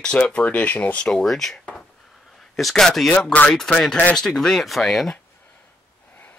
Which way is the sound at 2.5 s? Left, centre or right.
Centre.